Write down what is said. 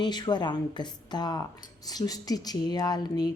పరమేశ్వరాంకస్థ సృష్టి చేయాలనే.